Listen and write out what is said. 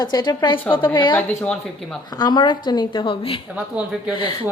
আচ্ছা, এটার প্রাইস কত ভাইয়া? প্রাইস দিচ্ছি 150 মাত্র। আমারও একটা নিতে হবে। মাত্র 150।